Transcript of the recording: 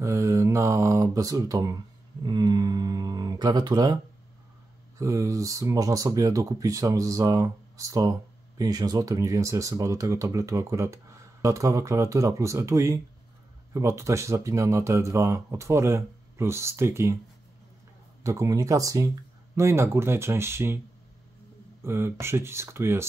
Na tą klawiaturę można sobie dokupić tam za 150 zł, mniej więcej jest chyba do tego tabletu akurat. Dodatkowa klawiatura plus etui. Chyba tutaj się zapina na te dwa otwory, plus styki do komunikacji. No i na górnej części przycisk tu jest.